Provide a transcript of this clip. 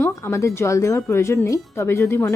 আমাদের জল দেওয়ার প্রয়োজন নেই, তবে যদি মনে